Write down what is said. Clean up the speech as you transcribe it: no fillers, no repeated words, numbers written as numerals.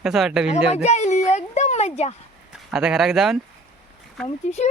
कसं वाटतं भिजल्यावर? मजा आली, एकदम मजा. आता घरात जाऊन मम्मीची.